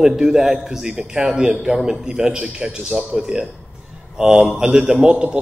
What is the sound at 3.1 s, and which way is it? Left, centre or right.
A man's voice, right.